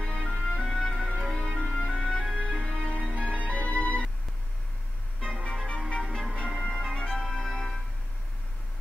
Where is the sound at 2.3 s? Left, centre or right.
Centre.